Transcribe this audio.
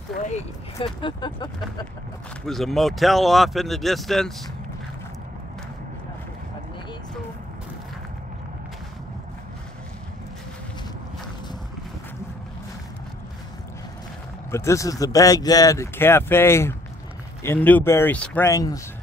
Was a motel off in the distance. But this is the Bagdad Cafe in Newberry Springs.